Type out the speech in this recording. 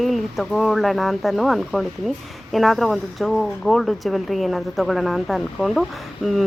ತೊಗೊಳ್ಳೋಣ ಅಂತಲೂ ಅಂದ್ಕೊಂಡಿದ್ದೀನಿ. ಏನಾದರೂ ಒಂದು ಗೋಲ್ಡ್ ಜ್ಯುವೆಲ್ರಿ ಏನಾದರೂ ತೊಗೊಳ್ಳೋಣ ಅಂತ ಅಂದ್ಕೊಂಡು.